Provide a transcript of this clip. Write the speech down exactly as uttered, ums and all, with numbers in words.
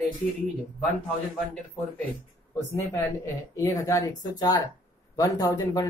Read one thousand one hundred four page. उसने पहले एक हजार एक सौ चार, one thousand one.